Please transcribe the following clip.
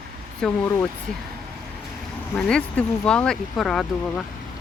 В цьому році. Мене здивувала і порадувала.